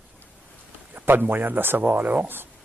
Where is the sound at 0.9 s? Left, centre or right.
Right.